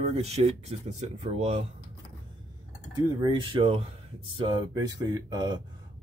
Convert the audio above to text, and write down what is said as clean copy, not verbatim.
We're in good shape because it's been sitting for a while. Do the ratio, it's basically